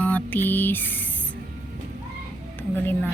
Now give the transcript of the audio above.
Kamatis. Tanggalin natin.